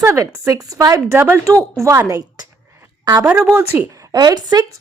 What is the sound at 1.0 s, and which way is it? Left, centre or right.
Speech, right.